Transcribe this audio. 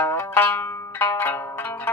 (no speech)